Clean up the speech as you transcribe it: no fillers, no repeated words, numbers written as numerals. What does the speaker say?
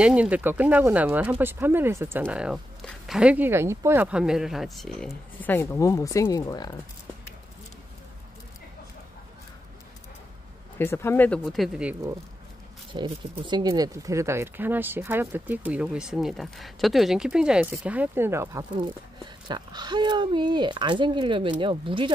연님들 거 끝나고 나면 한 번씩 판매를 했었잖아요. 다육이가 이뻐야 판매를 하지. 세상에 너무 못생긴 거야. 그래서 판매도 못 해드리고, 자, 이렇게 못생긴 애들 데려다가 이렇게 하나씩 하엽도 띄고 이러고 있습니다. 저도 요즘 키핑장에서 이렇게 하엽 띄느라고 바쁩니다. 자, 하엽이 안 생기려면요, 물이랑